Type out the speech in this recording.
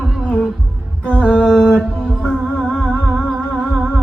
เกิดมา